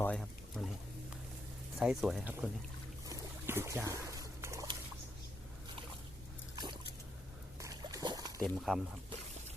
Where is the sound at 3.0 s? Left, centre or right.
Centre.